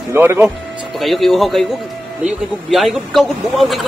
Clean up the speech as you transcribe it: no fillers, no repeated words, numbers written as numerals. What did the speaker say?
Lord ko. Sakto kayo kay uhaw kayo ko. Layo kay kog biyahe ko, ikaw ko buang kay.